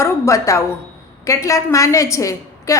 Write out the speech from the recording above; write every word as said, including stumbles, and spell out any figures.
સ્વરૂપ બતાવવું. કેટલાક માને છે કે.